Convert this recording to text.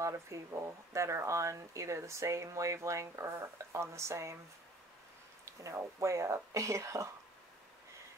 Lot of people that are on either the same wavelength or on the same, way up, you know.